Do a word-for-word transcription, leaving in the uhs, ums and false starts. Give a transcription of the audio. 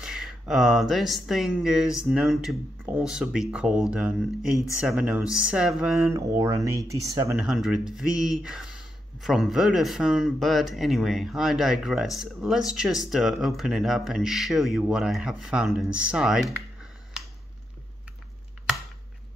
Uh, this thing is known to also be called an eight seven oh seven or an eighty-seven hundred V from Vodafone, but anyway, I digress. Let's just uh, open it up and show you what I have found inside.